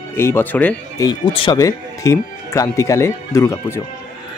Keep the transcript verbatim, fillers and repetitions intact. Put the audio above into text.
এই বছরের এই উৎসবের থিম ক্রান্তিকালে দুর্গাপুজো।